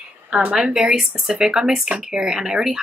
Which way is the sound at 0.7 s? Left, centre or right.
Centre.